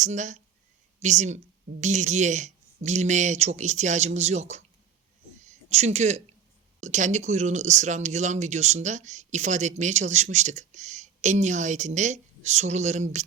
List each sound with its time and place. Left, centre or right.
0.0 s speech: right